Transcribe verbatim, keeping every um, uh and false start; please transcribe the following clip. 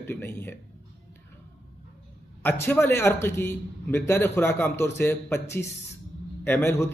नहीं है। अच्छे वाले अर्क की मिकदार खुराक आमतौर से पच्चीस एम एल होती।